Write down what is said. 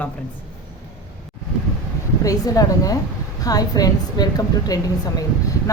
Friends. Price ஆடுங்க. Hi friends, welcome to trending சமையல்.